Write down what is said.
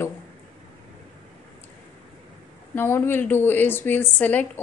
Now what we'll do is we'll select